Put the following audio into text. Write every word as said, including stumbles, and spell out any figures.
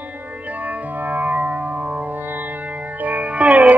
(no speech)